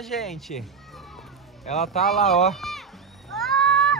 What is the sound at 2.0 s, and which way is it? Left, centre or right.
Speech, centre.